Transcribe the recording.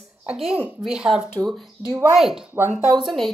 Again, we have to divide 1800.